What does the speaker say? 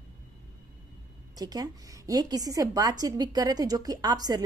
ठीक है, ये किसी से बातचीत भी कर रहे थे जो कि आपसे।